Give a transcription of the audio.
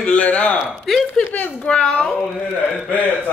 To let down. These people is grown. I don't hear that. It's bedtime.